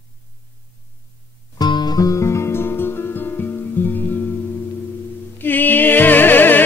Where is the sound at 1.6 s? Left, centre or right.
Left.